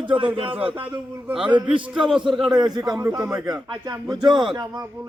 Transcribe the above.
নির্যাতন করছ। আমি 20টা বছর কাটাইছি কামরূপ কামাখ্যা, বুঝছ?